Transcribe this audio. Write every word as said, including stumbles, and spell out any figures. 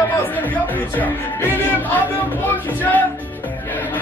Yaramazlık yapmayacağım. Benim adım Volkican.